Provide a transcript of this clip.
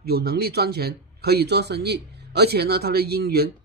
有能力赚钱，可以做生意，而且呢，他的姻缘。